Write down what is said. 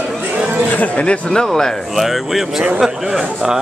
And this is another Larry. Larry Williams, how you doing? All